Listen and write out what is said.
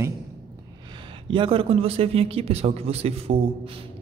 E agora quando você vir aqui, pessoal, que você for